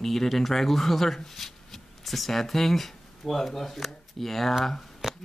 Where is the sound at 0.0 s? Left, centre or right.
Centre.